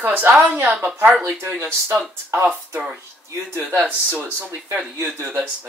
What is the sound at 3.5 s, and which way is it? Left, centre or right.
Speech, right.